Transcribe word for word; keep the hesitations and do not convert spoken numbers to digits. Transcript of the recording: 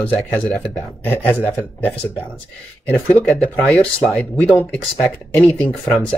Z A C has a deficit, has a deficit balance. And if we look at the prior slide, we don't expect anything from Z A C.